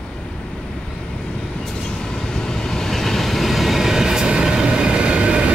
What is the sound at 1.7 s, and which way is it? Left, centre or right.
Train, centre.